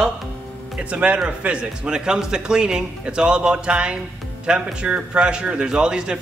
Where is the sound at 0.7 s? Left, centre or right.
Right.